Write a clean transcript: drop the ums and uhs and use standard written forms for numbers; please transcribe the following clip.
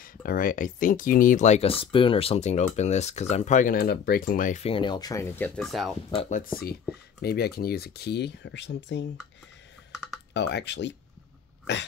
All right, I think you need like a spoon or something to open this because I'm probably gonna end up breaking my fingernail trying to get this out, but let's see. Maybe I can use a key or something. Oh, actually.